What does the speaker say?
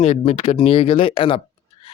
Admit card নিয়ে গেলে enough.